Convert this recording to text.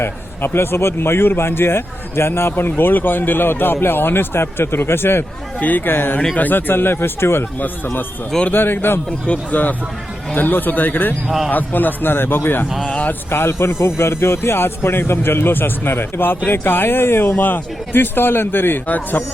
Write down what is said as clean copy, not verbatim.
आपल्यासोबत मयूर भांजी आहे, ज्यांना आपण गोल्ड कॉईन दिला होता आपल्या ऑनेस्ट ॲपच्या थ्रू. कसे आहेत? ठीक आहे. आणि कसं चाललंय फेस्टिवल? मस्त मस्त. जोरदार एकदम. पण खूप जल्लोष होता इकडे. आज पण असणार आहे, बघूया. आज काल पण खूप गर्दी होती, आज पण एकदम जल्लोष असणार आहे. बापरे, काय आहे हे उमा? किती स्टॉल आहे तरी?